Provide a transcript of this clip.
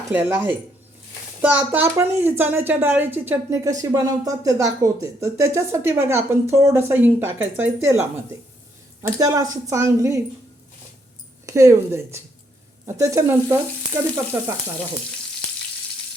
टाकलेला आहे. तर आता आपण ही चण्याच्या डाळीची चटणी कशी बनवतात ते दाखवते. तर त्याच्यासाठी बघा, आपण थोडंसं हिंग टाकायचं आहे तेलामध्ये आणि त्याला अशी चांगली हे येऊन द्यायची. आणि त्याच्यानंतर कढीपत्ता टाकणार आहोत.